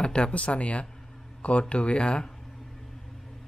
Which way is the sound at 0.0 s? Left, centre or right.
Left.